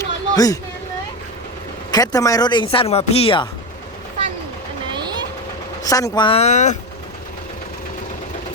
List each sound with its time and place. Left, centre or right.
0.0 s a sound: centre
1.9 s a man's voice: centre
4.9 s vehicle: centre
5.8 s a man's voice: centre